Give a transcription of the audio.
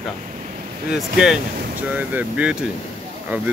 This is Kenya. Enjoy the beauty of this.